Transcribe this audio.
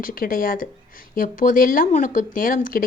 கிடையாது. எப்போதெல்லாம் உனக்கு நேரம் கிடை.